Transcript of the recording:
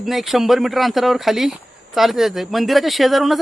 एक 100 मीटर अंतरावर खाली चालत जायचं. मंदिराच्या शेजारूनच.